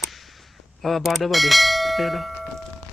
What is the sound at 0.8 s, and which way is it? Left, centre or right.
Speech, centre.